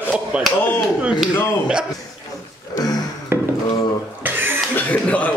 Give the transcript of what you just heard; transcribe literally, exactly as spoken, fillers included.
Oh my Oh no! Uh. No, I